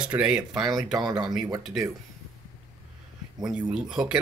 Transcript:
Yesterday, it finally dawned on me what to do. When you hook it